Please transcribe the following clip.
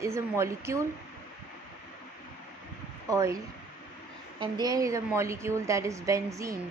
Is a molecule oil, and there is a molecule that is benzene.